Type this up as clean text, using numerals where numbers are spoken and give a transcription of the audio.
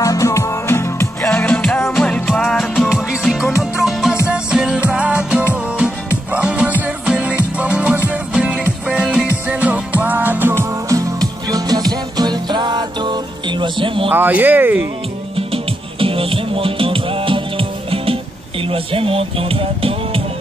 Y agrandamos el cuarto. Y si con otro pasas el rato, vamos a ser feliz, vamos a ser feliz, felices los cuatro. Yo te acepto el trato y lo hacemos. Ahí. Y lo hacemos todo rato. Y lo hacemos todo rato.